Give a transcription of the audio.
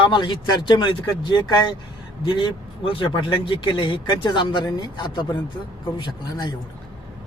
आम्हाला ही चर्चा मिळते का जे काय दिलीप वळसे पाटलांनी जे केले हे कंच्याच आमदारांनी आतापर्यंत करू शकला नाही एवढं.